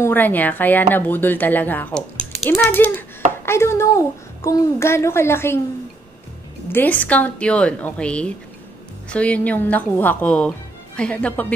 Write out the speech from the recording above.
Mura niya, kaya nabudol talaga ako. Imagine, I don't know kung gaano kalaking discount yun, okay? So, yun yung nakuha ko. Kaya napabili.